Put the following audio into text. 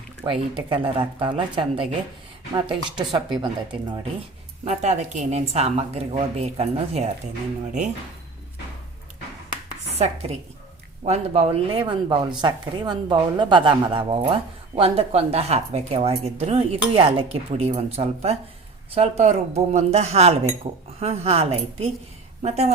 White colour ಆಗ್ತಾವಲ್ಲ ಚಂದಾಗೆ. ಮತ್ತು ಇಷ್ಟು ಸೊಪ್ಪಿ ಬಂದೈತಿ ನೋಡಿ. ಮತ್ತು ಅದಕ್ಕೆ ಏನೇನು ಸಾಮಗ್ರಿಗಳು ಬೇಕನ್ನೋದು ಹೇಳ್ತೇನೆ ನೋಡಿ. ಸಕ್ರೆ ಒಂದು ಬೌಲ್ಲೇ, ಒಂದು ಬೌಲ್ ಸಕ್ಕರೆ, ಒಂದು ಬೌಲ್ ಬಾದಾಮ್ ಅದಾವವ. ಒಂದಕ್ಕೊಂದು ಹಾಕ್ಬೇಕು ಯಾವಾಗಿದ್ರು. ಇದು ಏಲಕ್ಕಿ ಪುಡಿ ಒಂದು ಸ್ವಲ್ಪ ಸ್ವಲ್ಪ. ರುಬ್ಬು ಮುಂದೆ ಹಾಲು ಬೇಕು. ಹಾಂ, ಹಾಲು ಐತಿ. ಮತ್ತು.